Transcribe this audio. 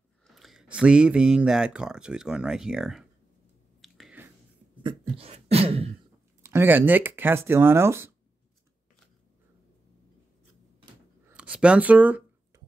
Sleeving that card. So he's going right here. And we got Nick Castellanos. Spencer.